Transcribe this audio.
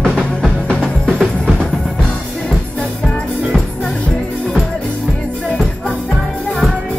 Катится, катится жизнь колесницей по тайной.